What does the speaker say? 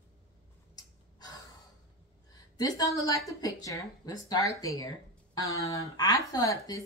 This don't look like the picture. Let's start there. I thought this